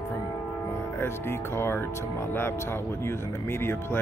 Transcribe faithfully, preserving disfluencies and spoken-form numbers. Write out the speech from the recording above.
From my S D card to my laptop with using the media player.